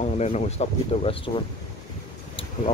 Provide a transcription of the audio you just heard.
And then we stop at the restaurant.